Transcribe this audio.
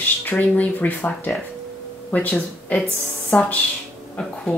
Extremely reflective, which is, it's such a cool.